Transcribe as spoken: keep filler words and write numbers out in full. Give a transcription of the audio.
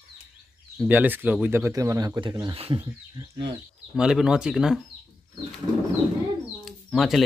ᱵᱤᱭᱟᱞᱞᱤᱥ ᱠᱤᱞᱳ ᱵᱩᱡ ᱫᱟᱯᱮ ᱛᱤᱱᱟᱹᱜ ᱢᱟᱨᱟᱝ ᱦᱟᱹᱠᱩ ᱛᱟᱦᱮᱸ ᱠᱟᱱᱟ᱾ ᱢᱟ ᱞᱟᱹᱭ ᱯᱮ ᱱᱚᱣᱟ ᱪᱮᱫ ᱠᱟᱱᱟ? ᱢᱟ ᱪᱮᱫ?